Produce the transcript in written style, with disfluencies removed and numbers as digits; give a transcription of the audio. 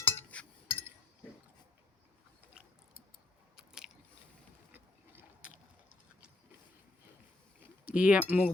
Є.